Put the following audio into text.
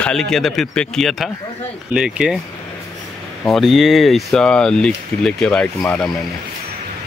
खाली किया था, फिर पैक किया था लेके, और ये ऐसा लिख लेके राइट मारा मैंने।